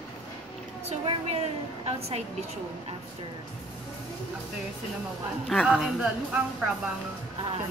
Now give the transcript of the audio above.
So where will outside be shown after? After Cinema One? In the Luang Prabang.